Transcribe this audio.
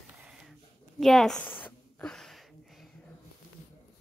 Yes.